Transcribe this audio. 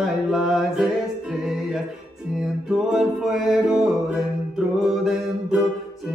Y las estrellas. Siento el fuego dentro, dentro.